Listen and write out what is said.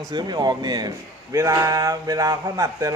สือไม่ออกเนี่ย เวลาเขานัดแต่